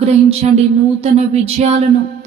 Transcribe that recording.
అనుగ్రహించండి. నూతన విజయాలను.